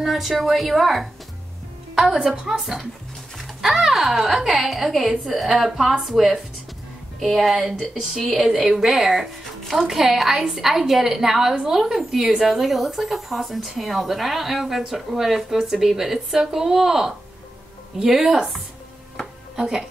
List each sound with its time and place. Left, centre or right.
0.0 s a woman's voice: centre
2.1 s a woman's voice: centre
2.5 s a woman's voice: centre